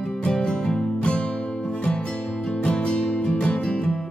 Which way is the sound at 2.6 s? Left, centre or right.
Left.